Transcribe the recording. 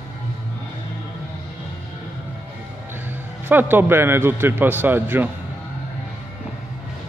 Fatto bene tutto il passaggio.